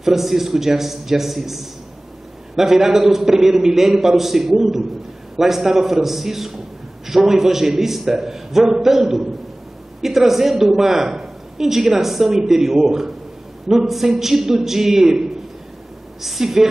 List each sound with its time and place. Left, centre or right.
0.0 s a man's voice: centre